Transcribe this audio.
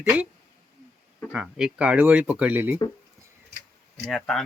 ते हां, एक काळूवळी पकडलेली आणि आता.